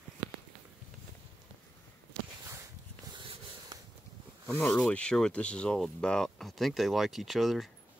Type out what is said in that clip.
I'm not really sure what this is all about. I think they like each other.